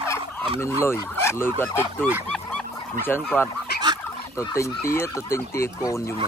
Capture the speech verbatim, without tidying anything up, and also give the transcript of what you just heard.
អត់មានលុយ លុយគាត់តិចតួច អញ្ចឹងគាត់ទៅទិញទា ទៅទិញទាកូនយូរ។